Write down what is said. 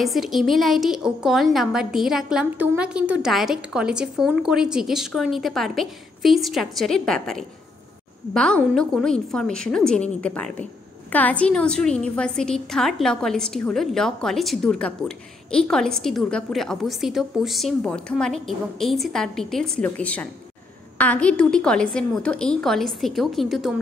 কলেজের email ID ও call number দিয়ে রাখলাম, তোমরা কিন্তু ডাইরেক্ট কলেজে ফোন করে জিজ্ঞেস করে নিতে পারবে ফি স্ট্রাকচারের ব্যাপারে বা অন্য কোনো ইনফরমেশনও জেনে নিতে পারবে। কাজী নজরুল ইউনিভার্সিটির থার্ড ল কলেজটি হলো ল কলেজ দুর্গাপুর। এই কলেজটি দুর্গাপুরে অবস্থিত, পশ্চিম বর্ধমানে, এবং এই যে তার ডিটেলস লোকেশন। আগের দুটি কলেজের মতো এই কলেজ থেকেও কিন্তু তোমরা